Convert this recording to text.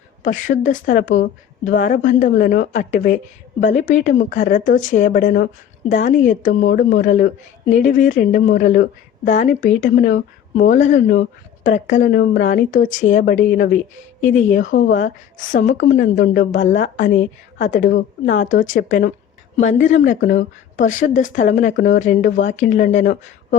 పరిశుద్ధ స్థలపు ద్వారబంధములను అట్టివే. బలిపీఠము కర్రతో చేయబడెను. దాని ఎత్తు 3 మూరలు, నిడివి 2 మూరలు. దాని పీఠమును మూలలను ప్రక్కలను మ్రానితో చేయబడినవి. ఇది యెహోవా సముఖమునందుండు బల్ల అని అతడు నాతో చెప్పెను. మందిరమునకును పరిశుద్ధ స్థలమునకును 2 వాకిండ్లుండెను.